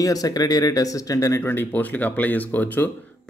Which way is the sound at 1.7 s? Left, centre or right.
Left.